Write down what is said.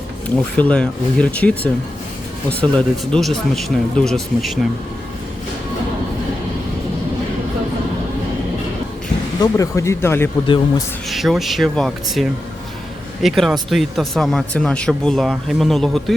Філе в гірчиці, оселедець дуже смачне, дуже смачне. Добре, ходіть далі, подивимось, що ще в акції. Ікра стоїть та сама ціна, що була і минулого тижня.